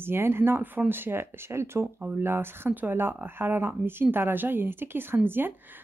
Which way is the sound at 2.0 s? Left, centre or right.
Right.